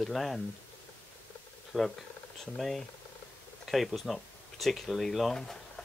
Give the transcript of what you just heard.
The LAN plug to me. The cable's not particularly long.